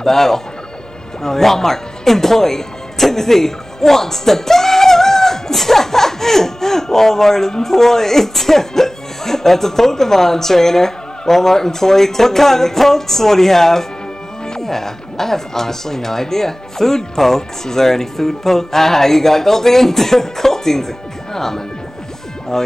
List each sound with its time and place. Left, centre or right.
0.0 s speech: centre